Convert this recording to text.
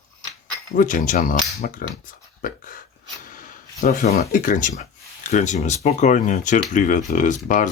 Wycięcia na nakrętce. Pyk. Trafione i kręcimy. Kręcimy spokojnie, cierpliwie, to jest bardzo